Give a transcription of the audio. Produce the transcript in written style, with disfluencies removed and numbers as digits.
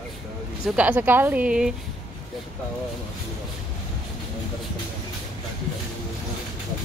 Suka sekali. Dia ketawa sama aku kalau. Tadi kan.